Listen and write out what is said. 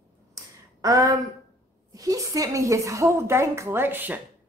He sent me his whole dang collection.